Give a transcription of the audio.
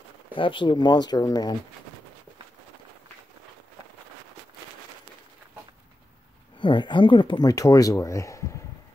Absolute monster of a man. All right, I'm going to put my toys away.